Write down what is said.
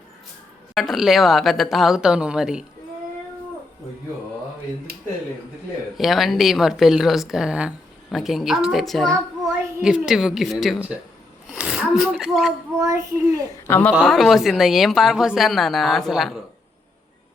Water లేవా? పెద్ద తాగుతావు నువ్వు మరి. అయ్యో, ఎందుకు ఎందుకు లేవు? ఏమండి, మరి పెళ్లి రోజు కదా, మాకేం గిఫ్ట్ తెచ్చారా? గిఫ్ట్ ఇవ్వు, గిఫ్ట్ ఇవ్వు. అమ్మ పారబోసిందా? ఏం పారబోసాను నాన్న అసలు?